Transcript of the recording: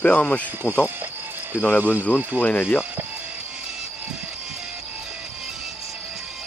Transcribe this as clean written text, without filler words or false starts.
Hein, moi je suis content. T'es dans la bonne zone, tout rien à dire.